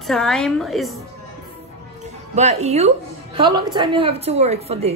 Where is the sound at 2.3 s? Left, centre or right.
Centre.